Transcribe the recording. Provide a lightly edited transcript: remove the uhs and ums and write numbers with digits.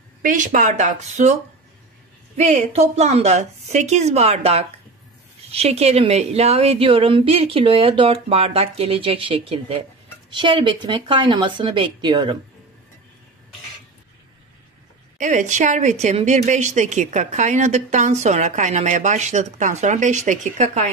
5 bardak su ve toplamda 8 bardak şekerimi ilave ediyorum. 1 kiloya 4 bardak gelecek şekilde. Şerbetime kaynamasını bekliyorum. Evet, şerbetim bir 5 dakika kaynadıktan sonra, kaynamaya başladıktan sonra 5 dakika.